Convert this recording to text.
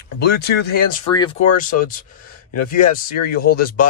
Bluetooth, hands-free, of course. So it's, you know, if you have Siri, you hold this button.